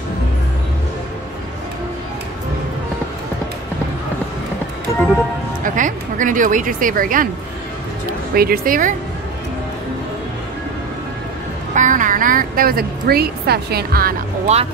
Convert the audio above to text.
Okay, we're gonna do a wager saver again. Wager saver. That was a great session on Lock.